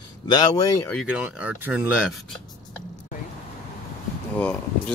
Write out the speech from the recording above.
That way, or you can turn left. Well, just.